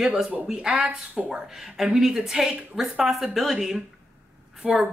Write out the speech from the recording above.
Give us what we ask for. And we need to take responsibility for